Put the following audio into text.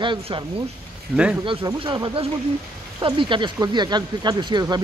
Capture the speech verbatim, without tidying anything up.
Τους αρμούς, Ναι. Τους αρμούς, αλλά φαντάζομαι ότι θα μπει κάποια σκοντία, κάποιο σχέδιο θα μπει.